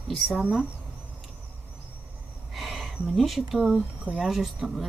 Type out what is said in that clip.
I sama. Mnie się to kojarzy z tą,